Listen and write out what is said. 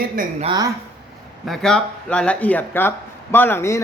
นิดหนึ่ง นะครับ รายละเอียดครับ บ้านหลังนี้